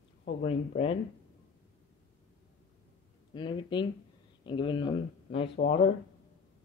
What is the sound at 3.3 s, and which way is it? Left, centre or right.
Speech, centre.